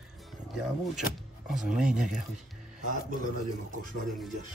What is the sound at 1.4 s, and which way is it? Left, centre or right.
Speech, centre.